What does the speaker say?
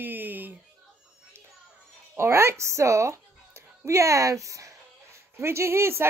Alright, so we have Luigi here.